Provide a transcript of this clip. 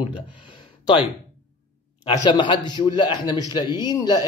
ده. طيب عشان ما حدش يقول لا إحنا مش لاقيين، لا.